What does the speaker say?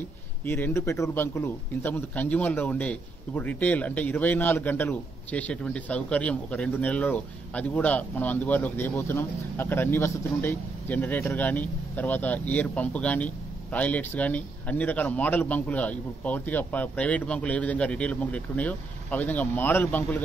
ఈ రెండు పెట్రోల్ బంకులు ఇంతకుముందు కన్జ్యూమర్లో ఉండే, ఇప్పుడు రిటైల్ అంటే 24 గంటలు చేసేటువంటి సౌకర్యం ఒక 2 నెలల్లో అది కూడా మనం అందుబాటులోకి తేబోతున్నాం. అక్కడ అన్ని వసతులు ఉంటాయి, జనరేటర్ కానీ, తర్వాత ఎయిర్ పంపు కానీ, టాయిలెట్స్ కానీ, అన్ని రకాల మోడల్ బంకులుగా ఇప్పుడు పూర్తిగా ప్రైవేట్ బంకులు ఏ విధంగా రిటైల్ బంకులు ఎట్లున్నాయో ఆ విధంగా మోడల్ బంకులుగా.